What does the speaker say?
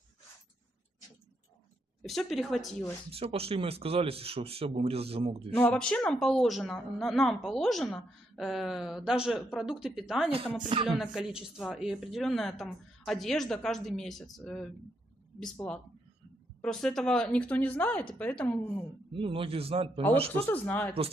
И все перехватилось. Все, пошли, мы сказали, что все, будем резать замок. Да и всё. Ну, а Вообще нам положено даже продукты питания там определенное количество и определенная там одежда каждый месяц бесплатно. Просто этого никто не знает, и поэтому, ну, Ну, многие знают, понимаешь, а вот кто-то знает. Просто.